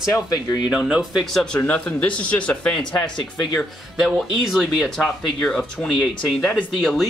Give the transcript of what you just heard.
Figure, you know, no fix-ups or nothing. This is just a fantastic figure that will easily be a top figure of 2018. That is the Elite.